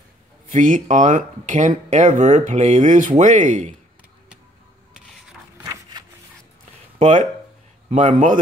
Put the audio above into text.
Feet on can ever play this way. But my mother.